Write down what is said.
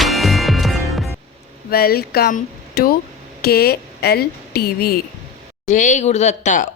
Welcome to KLTV. Jai Gurudatta.